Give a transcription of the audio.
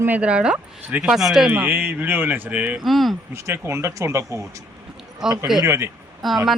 మీద రావడం Srikrishna first time. ఏ video అయినా సరే మిస్టేక్ ఉండొచ్చు, ఉండకపోవచ్చు. వీడియో అదే. మన.